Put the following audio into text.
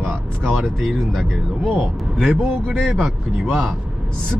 が使われているんだけれども、レボーグレイバックには全